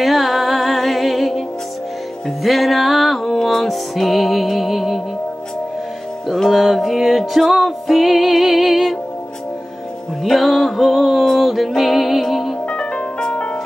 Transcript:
Eyes, and then I won't see the love you don't feel when you're holding me.